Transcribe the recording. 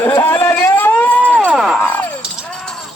అలాగే.